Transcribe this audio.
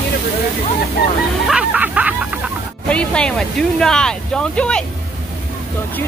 What are you playing with? Do not, don't do it. Don't you